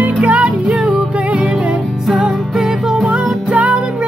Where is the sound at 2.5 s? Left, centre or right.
Centre.